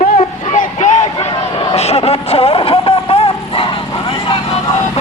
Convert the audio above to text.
শুভেচ্ছার।